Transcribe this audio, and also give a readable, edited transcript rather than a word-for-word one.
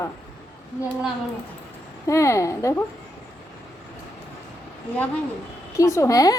ন্যাংরা আমার মতো। হ্যাঁ, দেখো। ইয়া হয়নি। কিছু, হ্যাঁ।